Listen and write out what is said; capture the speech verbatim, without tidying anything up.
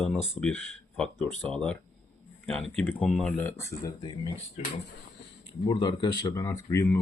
Nasıl bir faktör sağlar? Yani gibi konularla sizlere değinmek istiyorum. Burada arkadaşlar, ben artık Realme.